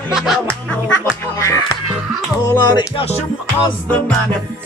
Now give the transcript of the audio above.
Yalan olmaz. Olar yaşım azdı mənim.